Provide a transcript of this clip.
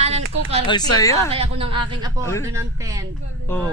Anan ko, Ang saya. Kaya ako ng aking apo, doon ang tent. Oh.